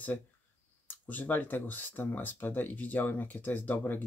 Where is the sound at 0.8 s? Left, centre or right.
Left.